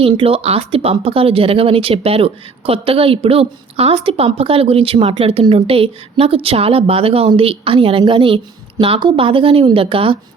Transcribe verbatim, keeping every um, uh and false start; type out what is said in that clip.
ఇంట్లో ఆస్తి పంపకాలు జరగవని చెప్పారు. కొత్తగా ఇప్పుడు ఆస్తి పంపకాల గురించి మాట్లాడుతుంటుంటే నాకు చాలా బాధగా ఉంది అని అనగానే, నాకు బాధగానే ఉందక్క.